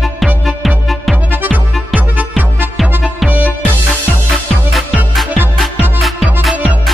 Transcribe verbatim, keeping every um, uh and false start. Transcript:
(no speech)